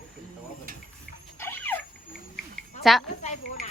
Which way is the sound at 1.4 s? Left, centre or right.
Centre.